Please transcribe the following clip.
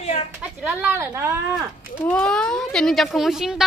Chỉ la la rồi đó. Wow, cho nên cho không xin.